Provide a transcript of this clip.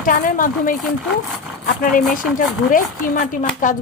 টানের মাধ্যমে কিন্তু আপনার এই মেশিনটা ঘুরে কিমা টিমার কাজ।